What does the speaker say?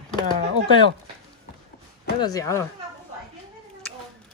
Là ok rồi, rất là rẻ rồi.